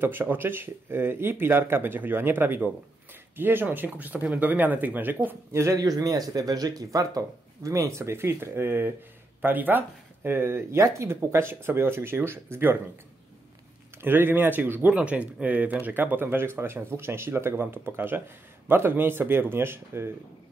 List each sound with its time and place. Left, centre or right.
0.0 s speech: right
5.5 s speech: right
5.8 s speech: right
14.0 s speech: right